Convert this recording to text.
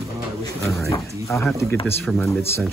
All right, I'll have to get this for my mid-century.